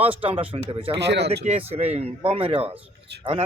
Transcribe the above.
আওয়াজটা আমরা শুনতে পেয়েছি। এখন ওর মধ্যে কে ছিল? এই বমের আওয়াজ। এখন।